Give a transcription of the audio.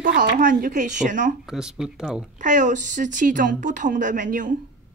不好的话，你就可以选哦。 Focus 不到。它有17种不同的 menu。